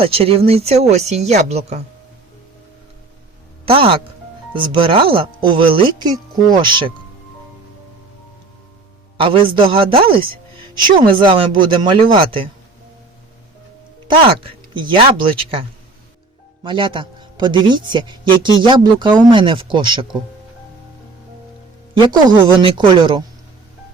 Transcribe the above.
Чарівниця осінь яблука? Так, збирала у великий кошик. А ви здогадались, що ми з вами будемо малювати? Так, яблучка. Малята, подивіться, які яблука у мене в кошику. Якого вони кольору?